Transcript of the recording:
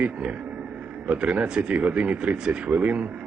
Квітня о 13 годині 30 хвилин.